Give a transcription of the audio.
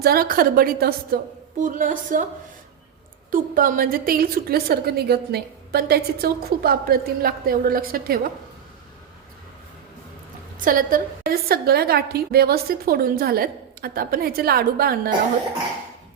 जरा खरबडीत असतं, पूर्ण असं तुपा म्हणजे तेल सुटल्यासारखं निघत नाही, पण त्याची चव खूप अप्रतिम लागते, एवढं लक्षात ठेवा. चला तर माझ्या सगळ्या गाठी व्यवस्थित फोडून झाल्यात. आता आपण ह्याचे लाडू बांधणार आहोत.